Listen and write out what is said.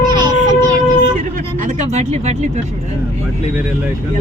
ಅದಕ್ಕೆ bottle bottle ತೋರ್ಸ್ಬಿಡ. Bottle ಬೇರೆ ಎಲ್ಲ ಇಟ್ಕೊಂಡು.